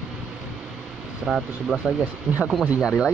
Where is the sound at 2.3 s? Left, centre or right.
Right.